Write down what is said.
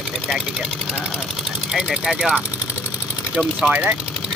Đẹp trai kia kìa. Thấy đẹp trai chưa? Chùm xoài đấy.